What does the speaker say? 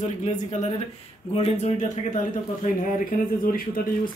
জরি গ্লেজি কালারের গোল্ডেন জরিটা থাকে তাহলে তো কথাই না। আর এখানে যে জরি সুতাটা ইউজ।